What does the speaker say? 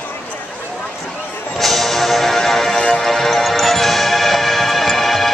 (no speech)